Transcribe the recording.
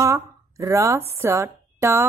र, स, ट।